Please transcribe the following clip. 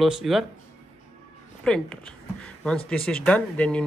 Close your printer. Once this is done, then you